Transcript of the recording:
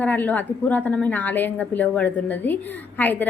నగరాల్లో అతి పురాతనమైన ఆలయంగా పిలువబడుతున్నది.